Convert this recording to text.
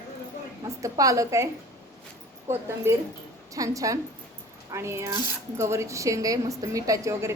मस्त पालक आहे, कोथिंबीर छान छान आणि गवारीची शेंग आहे, मस्त मिठाची वगैरे.